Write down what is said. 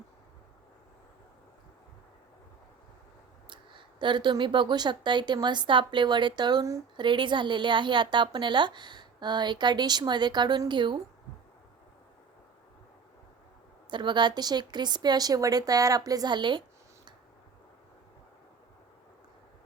तर तुम्ही बघू शकता इथे मस्त आपले वडे तळून रेडी झालेले आहे. आता आपण याला एका डिशमध्ये काढून घेऊ. तर बघा अतिशय क्रिस्पी असे वडे तयार आपले झाले.